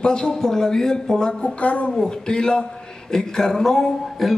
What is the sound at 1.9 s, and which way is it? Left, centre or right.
Speech, centre.